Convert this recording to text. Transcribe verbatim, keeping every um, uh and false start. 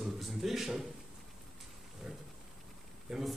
Representation, right? And we